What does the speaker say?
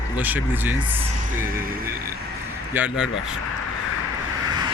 Ulaşabileceğiniz yerler var.